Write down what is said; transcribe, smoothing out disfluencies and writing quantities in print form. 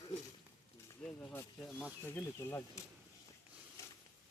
মাছটা গেলে তো লাগবে।